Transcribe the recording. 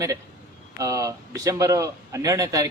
ಮೇಲೆ ಡಿಸೆಂಬರ್ 12ನೇ ತಾರೀಕು.